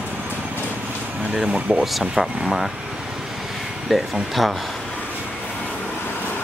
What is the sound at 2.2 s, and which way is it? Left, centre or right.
Speech, centre.